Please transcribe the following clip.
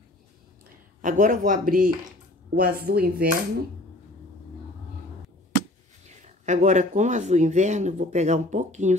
Agora, eu vou abrir o azul inverno. Agora, com o azul inverno, eu vou pegar um pouquinho.